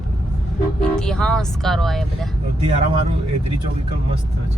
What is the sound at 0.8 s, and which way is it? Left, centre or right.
Speech, centre.